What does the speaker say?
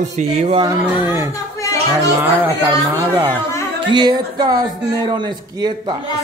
Sí, vame. Calmada, calmada. Quietas, Nerones, quietas.